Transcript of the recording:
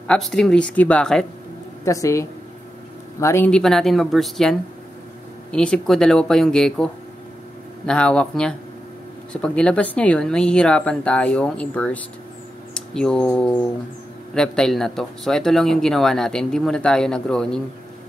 Upstream risky, bakit? Kasi maaaring hindi pa natin ma-burst yan. Inisip ko dalawa pa yung gecko na hawak niya. So pag nilabas niya yun, mahihirapan tayong i-burst yung reptile na to. So ito lang yung ginawa natin. Hindi muna tayo nag-ronin.